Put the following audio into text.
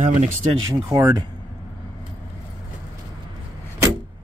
Have an extension cord.